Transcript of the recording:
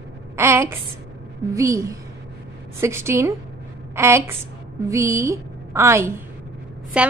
X V. 16 X V I.